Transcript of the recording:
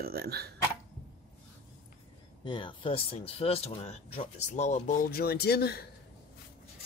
Then. Now, first things first, I want to drop this lower ball joint in.